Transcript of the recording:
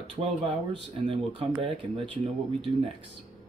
12 hours, and then we'll come back and let you know what we do next.